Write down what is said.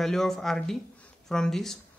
Value of RD from this.